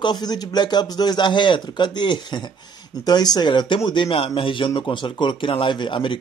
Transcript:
Call of Duty Black Ops 2 da Retro? Cadê? Então é isso aí, galera. Eu até mudei minha região do meu console, coloquei na live americana.